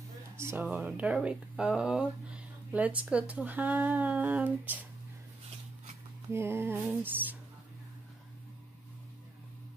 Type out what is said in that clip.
So there we go. Let's go to hunt. Yes.